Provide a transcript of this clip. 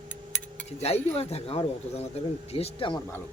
সে যাই দেওয়া থাক, আমার অত জানা দরকার, টেস্টটা আমার ভালো।